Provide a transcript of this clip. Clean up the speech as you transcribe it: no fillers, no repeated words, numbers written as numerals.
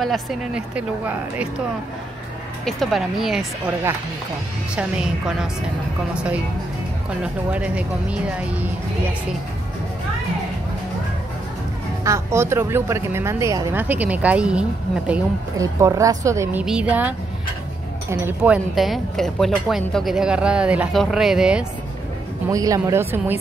La cena en este lugar. Esto para mí es orgásmico. Ya me conocen cómo soy con los lugares de comida y así. Ah, otro blooper que me mandé, además de que me caí, me pegué el porrazo de mi vida en el puente, que después lo cuento, quedé agarrada de las dos redes, muy glamoroso y muy